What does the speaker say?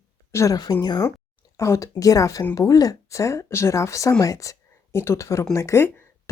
жирафеня. А от Giraffenbulle – це жираф-самець. І тут виробники.